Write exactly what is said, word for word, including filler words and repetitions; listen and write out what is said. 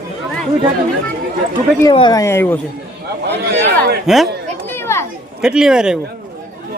તું થાકી ગયો? તું કેટલી વાર અહીંયા આવ્યો છે? હે, કેટલી વાર આવ્યો?